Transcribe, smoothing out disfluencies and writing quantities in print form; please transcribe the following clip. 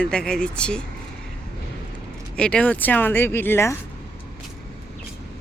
দেখাই দিচ্ছি। এটা হচ্ছে আমাদের বিল্লা।